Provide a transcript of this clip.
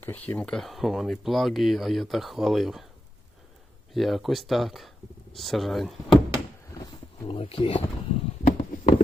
Хімка, вон і плаги, а я так хвалив. Якось так. Срань. Такі.